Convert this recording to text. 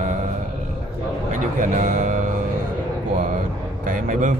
Mạch điều khiển của cái máy bơm.